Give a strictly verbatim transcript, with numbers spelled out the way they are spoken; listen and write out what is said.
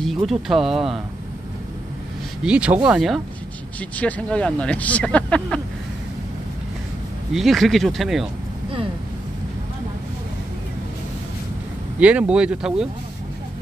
이거 좋다. 이게 저거 아니야? 지, 지치가 생각이 안 나네. 이게 그렇게 좋다며요. 응. 얘는 뭐에 좋다고요?